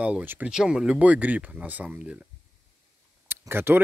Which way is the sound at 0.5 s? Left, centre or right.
Centre.